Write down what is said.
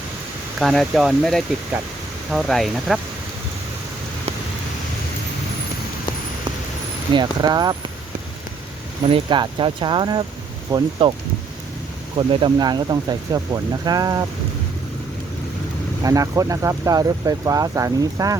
การจราจรไม่ได้ติดขัดเท่าไหร่นะครับ เนี่ยครับ บรรยากาศเช้าๆนะครับ ฝนตก คนไปทำงานก็ต้องใส่เสื้อฝนนะครับ อนาคตนะครับถ้ารถไฟฟ้าสายนี้สร้าง